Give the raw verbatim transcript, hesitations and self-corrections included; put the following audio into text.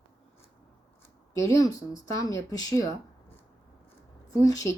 Görüyor musunuz? Tam yapışıyor. Full çek.